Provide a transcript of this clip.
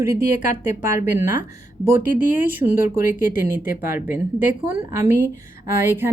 ছুরি দিয়ে কাটতে পারবেন না, বটি দিয়েই সুন্দর করে কেটে নিতে পারবেন। দেখুন আমি এখানে।